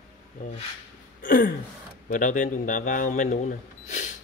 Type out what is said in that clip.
Rồi. Bước đầu tiên chúng ta vào menu này.